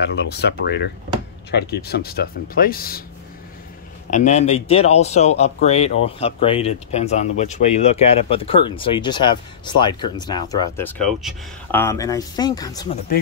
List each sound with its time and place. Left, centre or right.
0.0 s speech: left
4.1 s speech: left